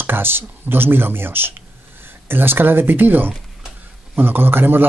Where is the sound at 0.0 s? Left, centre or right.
Right.